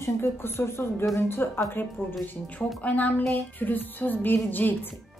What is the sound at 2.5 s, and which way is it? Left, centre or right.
Speech, left.